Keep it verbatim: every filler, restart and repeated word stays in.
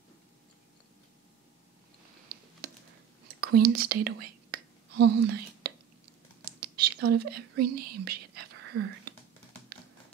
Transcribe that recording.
The queen stayed awake all night. She thought of every name she had ever heard.